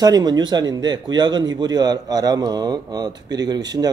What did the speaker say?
유산이면 유산인데 구약은 히브리어, 아람어, 특별히 그리고 신약.